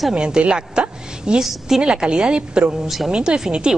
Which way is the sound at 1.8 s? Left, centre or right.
Right.